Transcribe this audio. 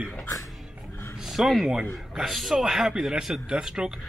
Someone got so happy that I said Deathstroke.